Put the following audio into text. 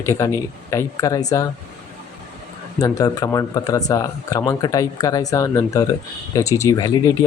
ठिकाणी टाईप करायचा. नंतर प्रमाणपत्राचा क्रमांक टाईप करायचा. नंतर त्याची जी व्हॅलिडिटी.